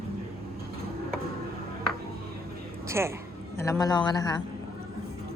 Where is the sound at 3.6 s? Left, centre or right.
Centre.